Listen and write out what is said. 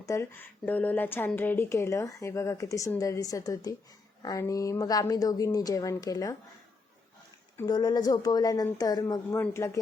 तर डोलोला छान रेडी केलं. हे बघा किती सुंदर दिसत होती. आणि मग आम्ही दोघींनी जेवण केलं. डोलोला झोपवल्यानंतर मग म्हटलं की.